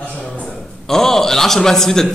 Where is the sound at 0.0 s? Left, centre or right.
Left.